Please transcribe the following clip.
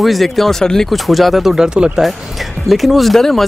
Movies देखते हैं और सडनली कुछ हो जाता है तो डर तो लगता है, लेकिन उस डर में मज़ा।